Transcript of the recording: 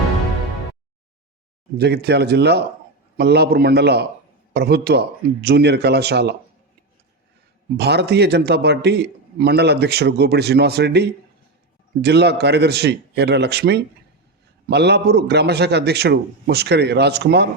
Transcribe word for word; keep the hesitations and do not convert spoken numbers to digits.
జగిత్యాల జిల్లా మల్లాపూర్ మండల ప్రభుత్వ జూనియర్ కళాశాల భారతీయ జనతా పార్టీ మండల అధ్యక్షుడు గోపిడి శ్రీనివాసరెడ్డి, జిల్లా కార్యదర్శి ఎర్ర లక్ష్మి, మల్లాపూర్ గ్రామశాఖ అధ్యక్షుడు ముష్కరి రాజ్ కుమార్.